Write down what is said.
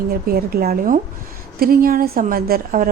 பெயர்களாலையும், திருஞான சம்பந்தர் அவரை